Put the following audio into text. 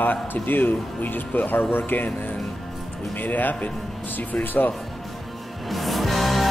To do. We just put hard work in and we made it happen. See for yourself.